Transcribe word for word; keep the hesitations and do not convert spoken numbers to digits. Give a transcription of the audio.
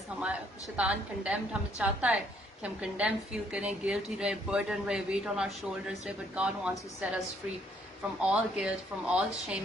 हमारा शैतान कंडेम्ड हमें चाहता है कि हम कंडेम फील करें, गिल्टी रहे, बर्डन रहे, wait on our shoulders रहे, but God wants to set us free from all guilt, from all shame.